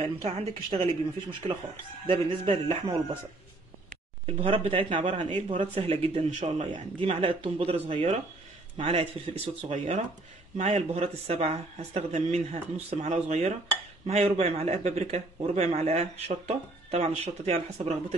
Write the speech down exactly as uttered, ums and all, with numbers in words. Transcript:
المتاح عندك اشتغلي بيه، مفيش مشكلة خالص. ده بالنسبة للحمه والبصل. البهارات بتاعتنا عبارة عن إيه؟ البهارات سهلة جدا ان شاء الله. يعني دي معلقه توم بودره صغيرة، معلقه فلفل أسود صغيرة، معايا البهارات السبعة هستخدم منها نص معلقه صغيرة، معايا ربع معلقه بابريكا وربع معلقه شطه، طبعا الشطه دي على حسب رغبتك.